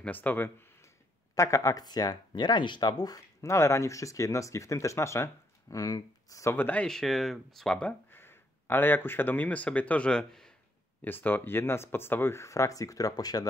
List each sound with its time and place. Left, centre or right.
0.0 s speech: left
1.3 s speech: left
3.3 s speech: left
6.4 s speech: left
6.9 s speech: centre
8.1 s speech: left; by 10.5 s centre
11.1 s speech: left